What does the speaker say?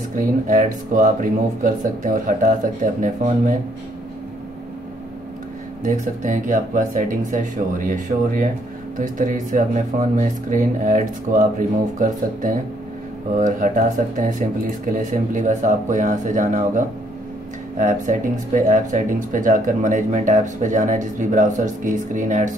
Screen ads को आप remove कर सकते हैं और हटा सकते हैं अपने फ़ोन में। देख सकते हैं कि आपके पास सेटिंग्स है, शो हो रही है, शो हो रही है। तो इस तरीके से अपने फ़ोन में स्क्रीन एड्स को आप रिमूव कर सकते हैं और हटा सकते हैं सिंपली। इसके लिए सिंपली बस आपको यहाँ से जाना होगा ऐप सेटिंग्स पे। ऐप सेटिंग्स पे जाकर मैनेजमेंट ऐप्स पे जाना है, जिस भी ब्राउज़र्स की स्क्रीन एड्स।